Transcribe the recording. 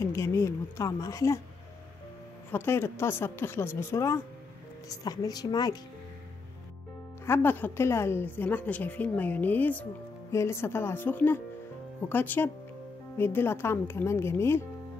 جميل والطعم أحلى. فطاير الطاسة بتخلص بسرعة، متستحملش معاكي. حابة تحط لها زي ما إحنا شايفين مايونيز وهي لسه طالعة سخنة وكاتشب، بيديلها طعم كمان جميل.